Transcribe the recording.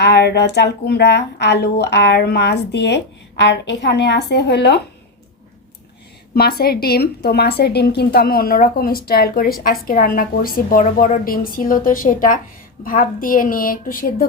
আর চাল কুমড়া, আলু আর মাছ দিয়ে। আর এখানে আছে হলো মাছের ডিম। তো মাছের ডিম কিন্তু আমি অন্যরকম স্টাইল করে আজকে রান্না করছি। বড় বড় ডিম ছিল, তো সেটা ভাপ দিয়ে নিয়ে একটু সেদ্ধ।